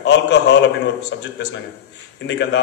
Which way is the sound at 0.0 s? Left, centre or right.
Left.